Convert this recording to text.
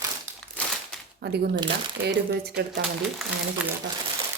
അധികമൊന്നുമില്ല, 7 രൂപ വെച്ചിട്ട് എടുത്താൽ മതി. അങ്ങനെ ചെയ്യാം കേട്ടോ.